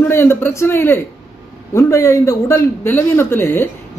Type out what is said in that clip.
உன்னுடைய இந்த பிரச்சனையிலே, உன்னுடைய இந்த உடல் பலவீனத்திலே.